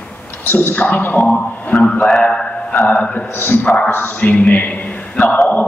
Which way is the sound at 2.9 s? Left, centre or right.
Left.